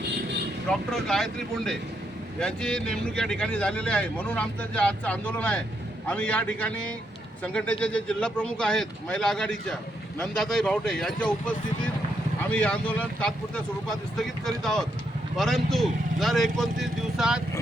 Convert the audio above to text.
Doctor Gayatri Bonde यांची नेमणूक या ठिकाणी झालेली आहे. म्हणून आमचं जे आजचं आंदोलन आहे, आम्ही या ठिकाणी संघटनेचे जे जिल्हा प्रमुख आहेत महिला आघाडीच्या नंदाताई भावटे यांच्या उपस्थितीत आम्ही हे आंदोलन तात्पुरत्या स्वरूपात स्थगित करीत आहोत. परंतु जर 29 दिवसात